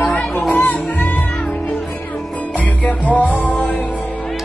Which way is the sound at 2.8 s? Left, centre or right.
Left.